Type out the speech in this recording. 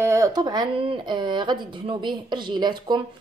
طبعا غادي تدهنوا به رجيلاتكم.